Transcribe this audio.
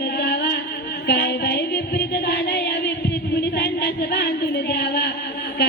जावा. काय बाई विपरीत झालं या विपरीत, कुणी संडास बांधून द्यावा.